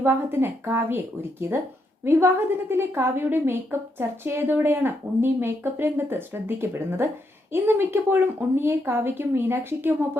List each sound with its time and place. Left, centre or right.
0.0 s a woman's voice: right